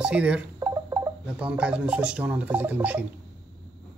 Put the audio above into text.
See there, the pump has been switched on the physical machine.